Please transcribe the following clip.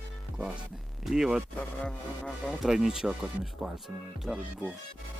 Класний. І от тройничок от між пальцями тут був.